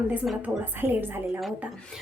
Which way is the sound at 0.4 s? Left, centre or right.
Right.